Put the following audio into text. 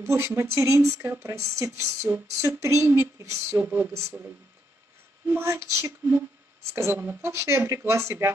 Любовь материнская простит все, все примет и все благословит. «Мальчик мой», — сказала Наташа и обрекла себя.